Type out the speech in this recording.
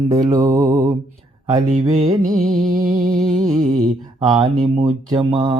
గుండెలో అలివేని ఆనిముత్యమా.